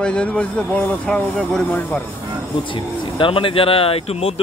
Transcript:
এই জন্য বলছি যে বড় লোক ছাড়া ওকে গরিব মানুষ পারে না। বুঝছি বুঝছি। তার মানে যারা একটু মধ্য।